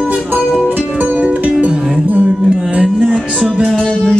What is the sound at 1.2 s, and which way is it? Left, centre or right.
Music, right.